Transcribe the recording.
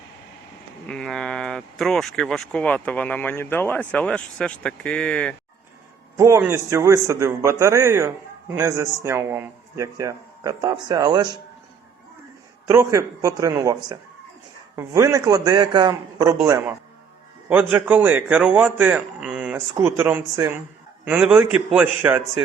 Трошки важкувато вона мені далась, але ж все ж таки повністю висадив батарею. Не засняв вам, як я катався, але ж трохи потренувався. Виникла деяка проблема. Отже, коли керувати скутером цим на невеликій площадці.